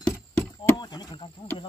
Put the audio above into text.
Ô, chả nên chẳng cần chúng.